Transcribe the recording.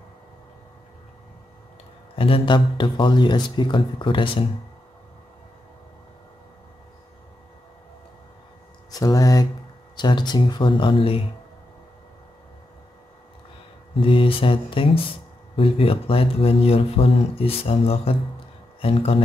And then tap default USB configuration. Select charging phone only. The settings will be applied when your phone is unlocked and connected.